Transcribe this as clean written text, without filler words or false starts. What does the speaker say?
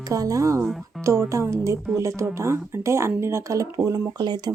వెనకాల తోట ఉంది, పూల తోట. అంటే అన్ని రకాల పూల మొక్కలు అయితే.